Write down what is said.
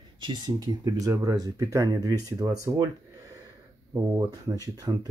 Чистенький до безобразия. Питание 220 вольт. Вот, значит,